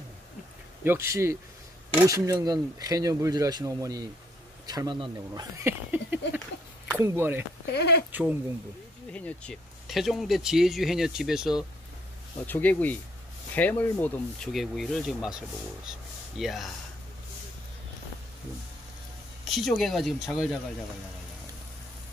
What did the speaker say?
역시 50년간 해녀 물질하신 어머니 잘 만났네 오늘. 공부하네. 좋은 공부. 제주 해녀집, 태종대 제주 해녀집에서 조개구이, 해물모듬 조개구이를 지금 맛을 보고 있습니다. 이야, 지금 키조개가 지금 자글자글자글자글.